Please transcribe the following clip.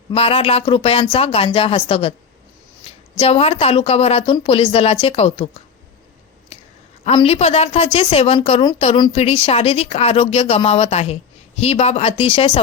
12 लाख रुपयांचा गांजा हस्तगत. जव्हार तालुकाभरातून पोलीस दलाचे कौतुक. अंमली पदार्थाचे सेवन करून तरुण पिढी शारीरिक आरोग्य गमावत आहे. ही बाब अतिशय.